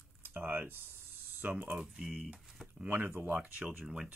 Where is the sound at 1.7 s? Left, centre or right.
Centre.